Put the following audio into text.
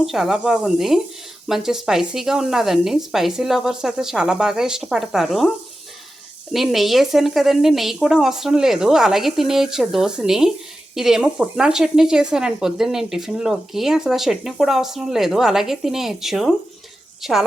చాలా బాగుంది. మంచి స్పైసీగా ఉన్నదండి. స్పైసీ లవర్స్ అయితే చాలా బాగా ఇష్టపడతారు. నేను నెయ్యి వేసాను కదండి, నెయ్యి కూడా అవసరం లేదు, అలాగే తినేయచ్చు దోశని. ఇదేమో పుట్నాల చట్నీ చేశానండి పొద్దున్న నేను టిఫిన్లోకి. అసలు ఆ చట్నీ కూడా అవసరం లేదు, అలాగే తినేయచ్చు. చాలా.